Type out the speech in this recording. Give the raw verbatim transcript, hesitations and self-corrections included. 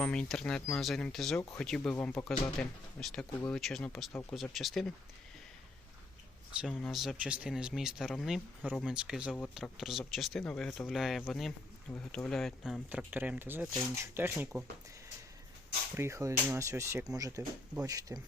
Вами інтернет-магазин М Т З ОК. Хотів би вам показати ось таку величезну поставку запчастин. Це у нас запчастини з міста Ромни. Роменський завод "Трактор Запчастина" виготовляє вони виготовляють нам трактори М Т З та іншу техніку. Приїхали до нас, ось, як можете бачити,